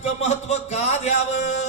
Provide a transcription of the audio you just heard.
महत्व का द्यावं?